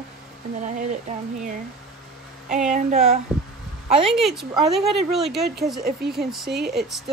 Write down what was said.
And then I hit it down here. And I think I did really good because if you can see, it's still.